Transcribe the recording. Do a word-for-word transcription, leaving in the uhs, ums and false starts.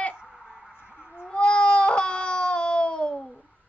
Wow!